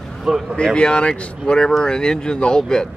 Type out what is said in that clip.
Avionics, whatever, and engine, the whole bit.